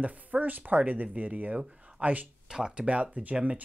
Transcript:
The first part of the video, I talked about the Gemma